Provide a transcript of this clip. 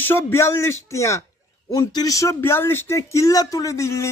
42 টিঁয়া, 2942 টিঁয়া কিল্লা তুলি দিল্লি?